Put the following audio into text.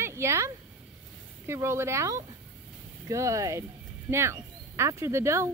Yeah? Okay, roll it out. Good. Now, after the dough,